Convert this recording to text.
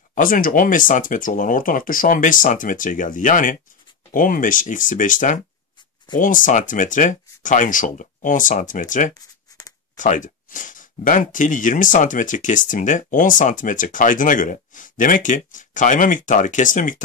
Az önce 15 cm olan orta nokta şu an 5 santimetreye geldi. Yani 15 eksi 5'ten 10 santimetre kaymış oldu. 10 santimetre kaydı. Ben teli 20 santimetre kestimde 10 santimetre kaydığına göre demek ki kayma miktarı kesme miktarı.